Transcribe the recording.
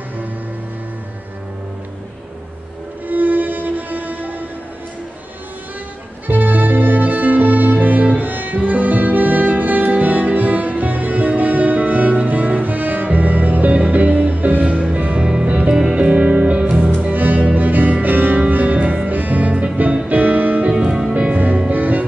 (no speech)